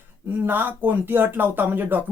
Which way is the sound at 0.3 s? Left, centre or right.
Right.